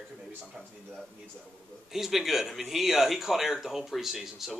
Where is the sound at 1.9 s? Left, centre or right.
Centre.